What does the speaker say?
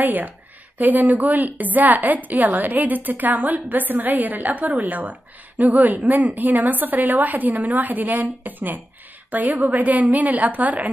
فإذا نقول زائد، يلا نعيد التكامل بس نغير ال upper وال lower، نقول من هنا من 0 إلى 1، هنا من 1 إلى 2. طيب، وبعدين مين ال upper؟